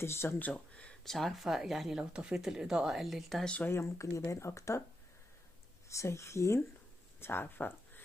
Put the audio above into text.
الجنجا. مش عارفة يعني لو طفيت الإضاءة قللتها شوية ممكن يبان أكتر. شايفين؟ مش عارفة.